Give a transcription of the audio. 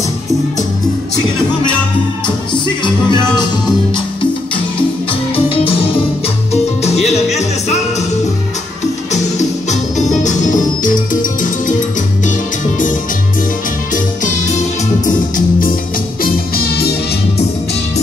Sigue la cumbia, sigue la cumbia. Y el ambiente está.